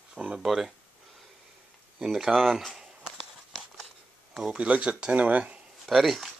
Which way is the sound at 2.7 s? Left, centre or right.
Centre.